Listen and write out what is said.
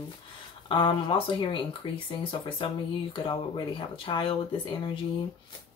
I'm also hearing increasing. So for some of you, you could already have a child with this energy.